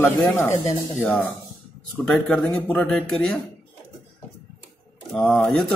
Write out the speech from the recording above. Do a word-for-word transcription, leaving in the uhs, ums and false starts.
लग गया ना, या इसको टाइट कर देंगे, पूरा टाइट करिए। हाँ ये तो।